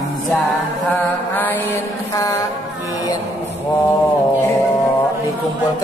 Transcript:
Hamzah ha ain ha gin kho dikumpulkan.